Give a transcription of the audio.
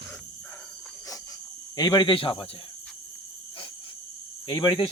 এই বাড়িতেই সাপ আছে, এই বাড়িতেই।